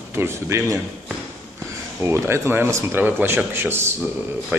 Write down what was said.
Тоже все древнее. Вот. А это, наверное, смотровая площадка сейчас.